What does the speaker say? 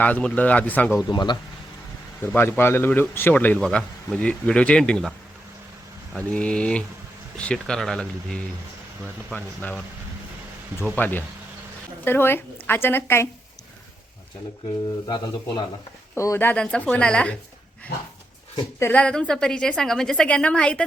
आज म्हटलं आधी सांगावं तुम्हाला. तर भाजीपाला आलेला व्हिडिओ शेवटला येईल बघा, म्हणजे व्हिडिओच्या एंडिंगला. आणि शेट करायला लागली ते डोळ्यातनं पाणी नाही वाटत, झोप आली आहे. तर होय, अचानक काय? अचानक दादांचा फोन आला. हो, दादांचा फोन आला. तर दादा, तुमचा परिचय सांगा, म्हणजे सगळ्यांना माहीतच.